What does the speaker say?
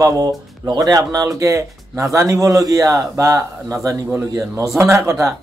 পাব। লগতে আপোনালোকে নাজানিবলগীয়া বা নাজানিবলগীয়া নজনা কথা।